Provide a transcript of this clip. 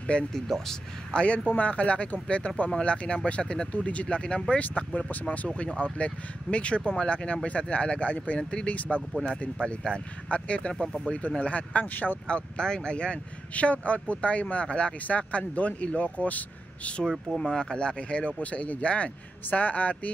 22. Ayan po mga kalaki, kompleto na po ang mga lucky numbers natin na 2-digit lucky numbers. Takbo na po sa mga suki yung outlet. Make sure po mga lucky numbers natin na alagaan nyo po yun ng 3 days bago po natin palitan. At ito na po ang paborito ng lahat, ang shout out time. Ayan, shout out po tayo mga kalaki sa Candon, Ilocos Sur po mga kalaki. Hello po sa inyo dyan. Sa ating